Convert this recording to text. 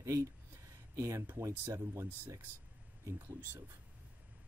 8 and 0.716 inclusive.